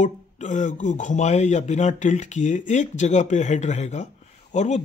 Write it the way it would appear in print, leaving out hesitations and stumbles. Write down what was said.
घुमाए या बिना टिल्ट किए एक जगह पे हेड रहेगा और वो।